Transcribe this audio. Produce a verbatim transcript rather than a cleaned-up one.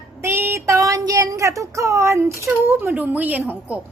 ดีตอนเย็นค่ะทุกคนชูบมาดูมื้อเย็นของกบ